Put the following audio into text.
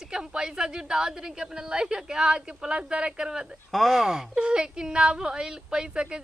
के हम पैसा जुटावत रही कि अपना लड़का के हाथ के प्लास्टर करवा दे। हाँ। लेकिन ना भइल पैसा के।